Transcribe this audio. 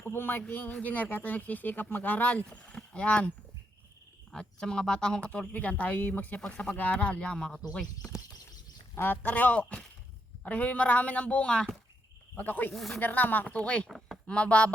Ko pong magiging engineer kaya tayo nagsisikap mag-aral. Ayan. At sa mga bata kong katulad ko dyan, tayo magsipag sa pag-aaral. Yan, mga katuki. At pareho yung marami ng bunga. Pag ako'y engineer na, mga katuki, mababa.